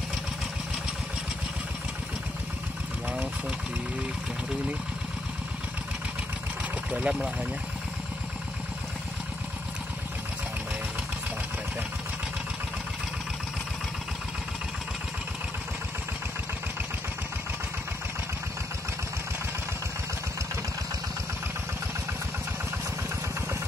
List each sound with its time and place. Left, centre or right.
3.1 s speech: centre
6.9 s speech: centre